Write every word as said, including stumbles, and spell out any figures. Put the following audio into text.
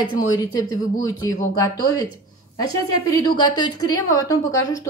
Мой рецепт, и вы будете его готовить. А сейчас я перейду готовить крем, а потом покажу, что